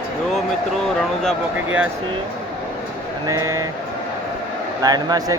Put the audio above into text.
જો મિત્રો, રણુજા પહોંચી ગયા છે અને લાઈનમાં છે.